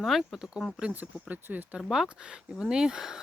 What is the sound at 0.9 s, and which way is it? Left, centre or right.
Speech, right.